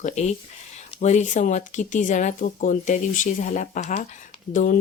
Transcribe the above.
1. वरील संवाद किती जणात व कोणत्या दिवशी झाला? पहा, 2.